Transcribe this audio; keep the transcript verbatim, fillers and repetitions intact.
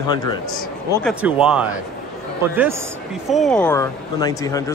Hundreds. We'll get to why. But this, before the nineteen hundreds,